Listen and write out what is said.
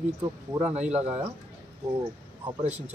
अभी तो पूरा नहीं लगाया, वो ऑपरेशन।